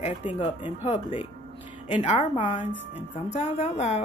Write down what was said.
Acting up in public. In our minds, and sometimes out loud,